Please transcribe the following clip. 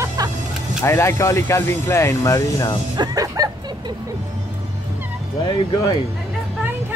I like only Calvin Klein, Marina. Where are you going? I'm not buying.